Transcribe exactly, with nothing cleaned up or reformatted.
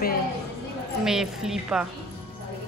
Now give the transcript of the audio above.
Me, me flipa.